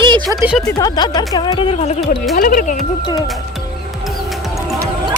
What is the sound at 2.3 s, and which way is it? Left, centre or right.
Speech, left.